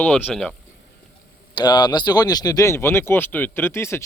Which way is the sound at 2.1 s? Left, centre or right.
Left.